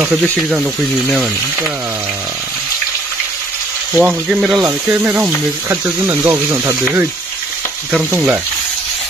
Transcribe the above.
बेसे गोजान दंफैयो नामा बा। आंखौ केमेरा लानो, केमेरा हमनो खाथियाव दोननानै गाव गोजान थादो। है ओंखारनो संलाय।